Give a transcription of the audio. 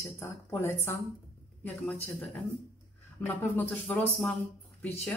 Tak, polecam, jak macie DM. Na pewno też w Rossmann kupicie.